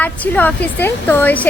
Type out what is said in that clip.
ছিল অফিসে, তো।